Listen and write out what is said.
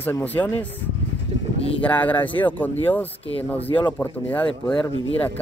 Emociones y agradecido con Dios que nos dio la oportunidad de poder vivir acá.